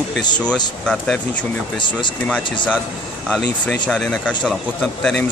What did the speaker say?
Pessoas, para até 21 mil pessoas, climatizado ali em frente à Arena Castelão. Portanto, teremos